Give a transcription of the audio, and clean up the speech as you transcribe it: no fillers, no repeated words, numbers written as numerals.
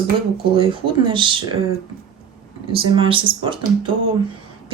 Особливо, коли худнеш, займаєшся спортом, то.